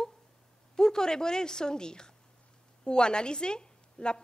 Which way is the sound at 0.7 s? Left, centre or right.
Left.